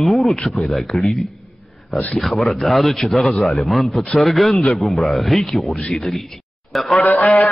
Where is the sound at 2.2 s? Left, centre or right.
Centre.